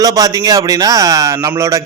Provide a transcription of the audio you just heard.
உள்ள பார்த்தீங்க அப்படின்னா நம்மளோட.